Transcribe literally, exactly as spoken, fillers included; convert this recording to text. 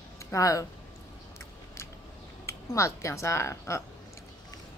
ဒါမှပြန်စားရအဲ့။